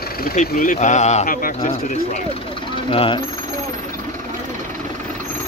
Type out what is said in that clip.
The people who live there have access to this road. Right.